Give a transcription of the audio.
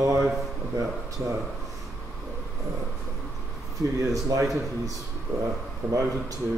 About a few years later, he's promoted to